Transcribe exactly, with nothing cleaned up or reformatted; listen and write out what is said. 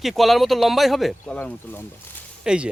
কি কলার মতো লম্বাই হবে? কলার মতো লম্বা। এই যে।